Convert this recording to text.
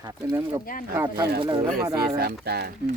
เป็นนั้นมันก็พลาดพลั้งไปแล้วธรรมดา สามตา